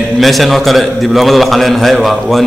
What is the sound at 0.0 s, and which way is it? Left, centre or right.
A man's voice, centre.